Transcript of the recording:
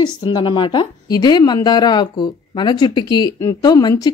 ఇస్తుందన్నమాట. ఇదే మందార ఆకు మన జుట్టుకి ఎంతో మంచి